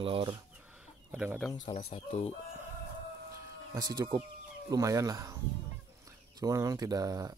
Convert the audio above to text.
Lor. Kadang-kadang salah satu masih cukup lumayan lah. Cuma memang tidak.